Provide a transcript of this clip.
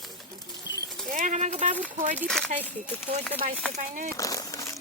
এ আমাকে বাবুর খই দিতে চাইছি, তো খই তো বাইতে পাই না।